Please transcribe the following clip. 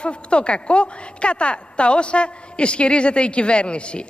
Αυτό κακό κατά τα όσα ισχυρίζεται η κυβέρνηση.